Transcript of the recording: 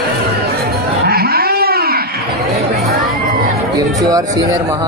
MCR senior Maha.